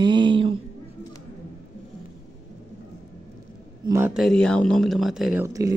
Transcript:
O material, o nome do material utilizado.